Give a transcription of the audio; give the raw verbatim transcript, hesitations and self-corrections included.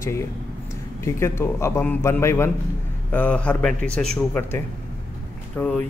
चाहिए। ठीक है, तो अब हम one by one her battery से शुरू करते हैं। तो।